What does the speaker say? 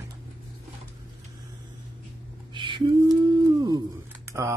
Shoo.